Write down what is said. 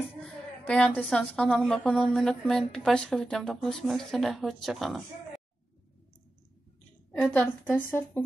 Beğendiyseniz kanalıma abone olmayı unutmayın. Bir başka videomda buluşmak üzere. Hoşçakalın. Evet arkadaşlar.